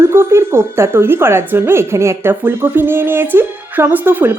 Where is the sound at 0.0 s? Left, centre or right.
Right.